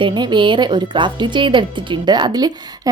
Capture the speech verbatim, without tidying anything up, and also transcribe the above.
വേറെ ഒരു ക്രാഫ്റ്റ് ചെയ്തെടുത്തിട്ടുണ്ട്. അതിൽ.